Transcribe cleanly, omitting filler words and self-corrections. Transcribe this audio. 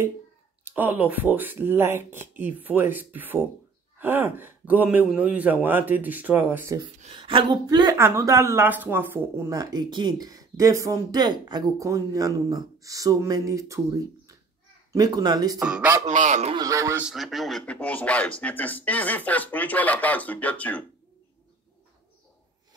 All of us like e voice before. Ah, God may we not use our hand to destroy ourselves. I go play another last one for una again. Then from there, I go come yarn una so many tori. Make una listen. That man who is always sleeping with people's wives, it is easy for spiritual attacks to get you.